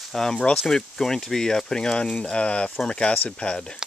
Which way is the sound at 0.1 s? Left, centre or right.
Centre.